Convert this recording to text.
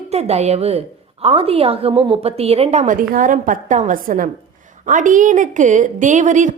தயவு. ஆதியாகமம் 32ஆம் அதிகாரம் 10ஆம் வசனம். அடியேனுக்கு தேவரீர்.